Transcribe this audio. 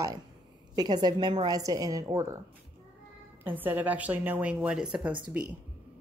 Because I've memorized it in an order instead of actually knowing what it's supposed to be.